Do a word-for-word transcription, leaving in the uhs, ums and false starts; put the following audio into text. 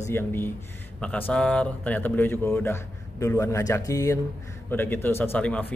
Yang di Makassar. Ternyata beliau juga udah duluan ngajakin. Udah gitu Ustadz Salim Afi.